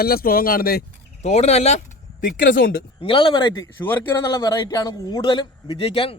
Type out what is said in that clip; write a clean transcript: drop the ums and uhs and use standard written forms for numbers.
നല്ല സ്ട്രോങ് ആണ്. ദേ തോടിന് നല്ല തിക്നെസ്സും ഉണ്ട്. ഇങ്ങനെയുള്ള variety, sugar queen എന്നുള്ള വെറൈറ്റി ആണ് കൂടുതലും വിജയിക്കാൻ.